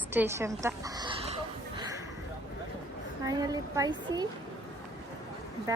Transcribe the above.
স্টেশনটা ফাইনালি পাইছি।